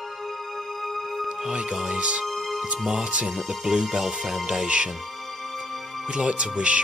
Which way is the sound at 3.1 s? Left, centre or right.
Right.